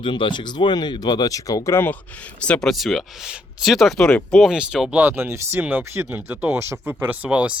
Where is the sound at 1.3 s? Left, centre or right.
Left.